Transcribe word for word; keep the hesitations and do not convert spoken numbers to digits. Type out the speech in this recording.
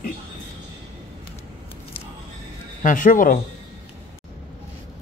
হ্যাঁ, শুয়ে পড়ো।